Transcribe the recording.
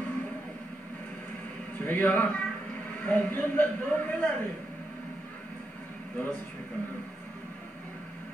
چی می‌گی آقا؟ دو می‌بری. درستش می‌کنم.